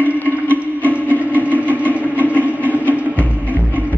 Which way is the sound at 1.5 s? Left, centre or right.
Left.